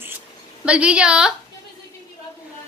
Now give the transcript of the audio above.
Volví yo.